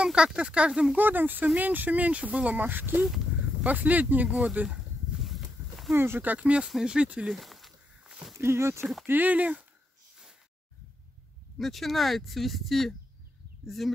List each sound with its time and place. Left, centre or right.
0.0 s speech: centre
0.9 s speech: right
4.3 s speech: centre
4.6 s a sound: centre
5.9 s speech: right
6.3 s speech: centre
7.3 s a sound: centre
8.1 s a sound: centre
8.4 s speech: right
9.0 s speech: right
11.5 s speech: centre